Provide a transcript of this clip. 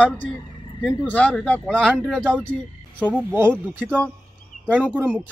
ବାହାରୁଛି, କିନ୍ତୁ ସାର୍ ସେଇଟା କଳାହାଣ୍ଡିରେ ଯାଉଛି। ସବୁ ବହୁତ ଦୁଃଖିତ। ତେଣୁକରି ମୁଖ୍ୟ।